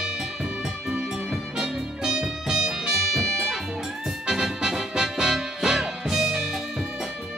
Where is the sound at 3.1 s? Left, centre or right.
Centre.